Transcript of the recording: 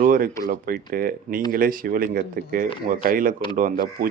கருவறைக்குள்ளே போயிட்டு நீங்களே சிவலிங்கத்துக்கு உங்கள் கையில் கொண்டு வந்த பூஜை.